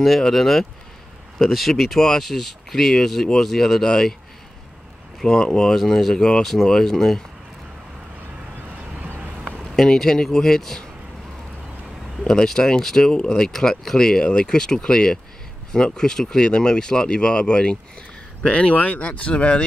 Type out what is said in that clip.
There, I don't know, but this should be twice as clear as it was the other day, plant wise, and there's a grass in the way, isn't there? Any tentacle heads? Are they staying still? Are they clear? Are they crystal clear? If they're not crystal clear, they may be slightly vibrating. But anyway, that's about it.